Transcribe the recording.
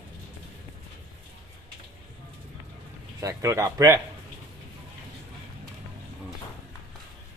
Segel kabeh.